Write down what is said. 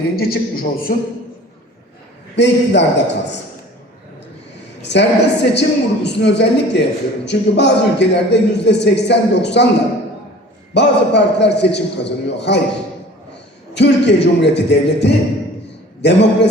Birinci çıkmış olsun ve iktidarda kalsın. Serbest seçim vurgusunu özellikle yapıyorum. Çünkü bazı ülkelerde %80-90'la bazı partiler seçim kazanıyor. Hayır. Türkiye Cumhuriyeti Devleti demokrasi.